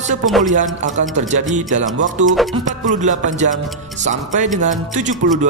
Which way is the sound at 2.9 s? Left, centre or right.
Right.